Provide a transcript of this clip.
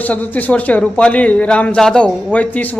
37 वर्ष, रुपाली राम जाधव वय 30.